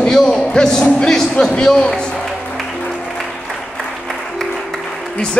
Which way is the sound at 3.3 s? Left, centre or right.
Centre.